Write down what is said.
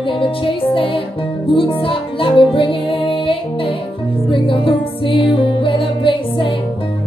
Never chase that. Roots up like we're bringing it back. Bring the hooks here where the bass at.